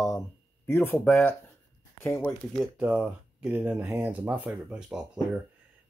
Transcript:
Beautiful bat. Can't wait to get it in the hands of my favorite baseball player.